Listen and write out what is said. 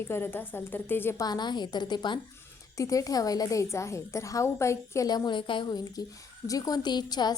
करत असाल तर ते जे पान आहे तर ते पान तिथे ठेवायला द्यायचं आहे. तर हा उपाय केल्यामुळे काय होईल की जी कोणती इच्छा.